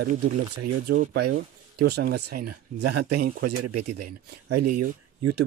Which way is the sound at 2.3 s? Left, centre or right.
Right.